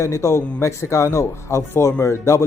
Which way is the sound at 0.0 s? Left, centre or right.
Left.